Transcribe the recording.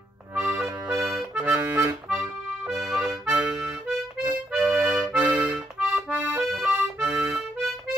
(no speech)